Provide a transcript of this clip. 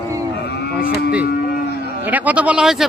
65। এটা কত বলা হয়েছে?